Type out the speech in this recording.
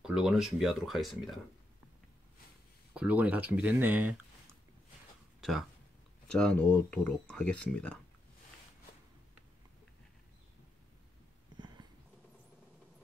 글루건을 준비하도록 하겠습니다. 글루건이 다 준비됐네. 자, 짜 놓도록 하겠습니다.